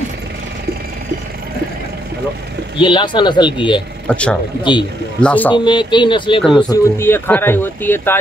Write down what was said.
ये लासा नस्ल की है। अच्छा जी। लासा। सिंधी में कई नस्लें बलूची होती है, खाराई होती है,।